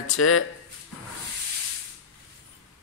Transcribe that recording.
C'è.